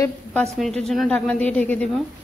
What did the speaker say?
5 মিনিটের জন্য ঢাকনা দিয়ে ঢেকে দেব।